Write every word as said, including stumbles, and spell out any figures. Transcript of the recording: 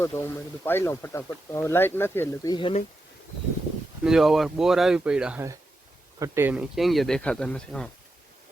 તો મેં કીધું પાઈ લઉં ફટાફટ. તો હવે લાઇટ નથી એટલે પીહે નહીં. ને જો આવા બોર આવી પડ્યા હે, ઘટે નહીં, ક્યાં ગયા દેખાતા નથી. હા.